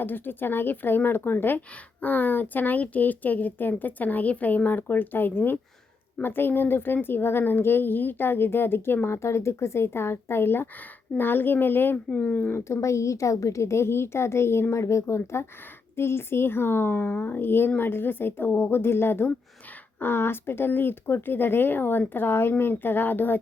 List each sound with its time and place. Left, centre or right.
0.0 s speech: left
12.1 s speech: centre
12.5 s a woman's voice: left